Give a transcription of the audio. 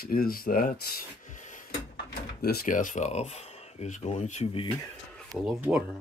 Is that this gas valve is going to be full of water.